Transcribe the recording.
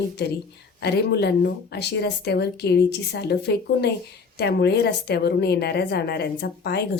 तरी, अरे मुलांनो, अशी रस्त्यावर केळीची सालं फेकू नये, त्यामुळे रस्त्यावरून येणाऱ्या जाणाऱ्यांचा पाय.